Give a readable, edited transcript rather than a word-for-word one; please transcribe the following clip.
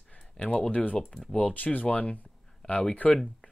And what we'll do is we'll choose one. We could